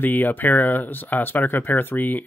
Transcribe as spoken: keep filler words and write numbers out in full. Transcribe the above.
The uh, Para, uh, Spyderco Para three.